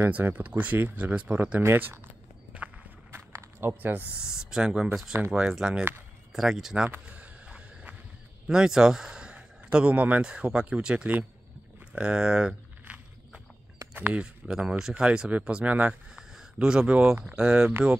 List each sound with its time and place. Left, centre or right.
0.2 s speech: right
1.6 s speech: right
3.1 s a sound: right
4.1 s speech: centre
6.3 s speech: centre
7.1 s a sound: right
8.5 s speech: centre; by 10.2 s right
10.2 s speech: centre
12.8 s walk: right
13.9 s speech: right
14.2 s speech: centre
15.6 s speech: right
15.9 s a sound: centre
16.5 s speech: right